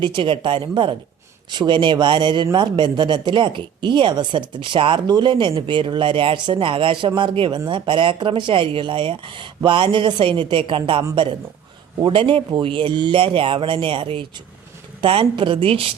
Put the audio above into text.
പിടിച്ചു കെട്ടാനും പറഞ്ഞു. ശുകനെ വാനരന്മാർ ബന്ധനത്തിലാക്കി. ഈ അവസരത്തിൽ ശാർദൂലൻ എന്നു പേരുള്ള രാക്ഷസൻ ആകാശമാർഗെ വന്ന് പരാക്രമശാലികളായ വാനര സൈന്യത്തെ കണ്ട് അമ്പരന്നു. ഉടനെ പോയി എല്ലാ രാവണനെ അറിയിച്ചു. താൻ പ്രതീക്ഷിച്ച